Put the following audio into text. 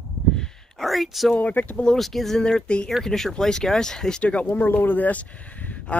All right, so I picked up a load of skids in there at the air conditioner place, guys. They still got one more load of this.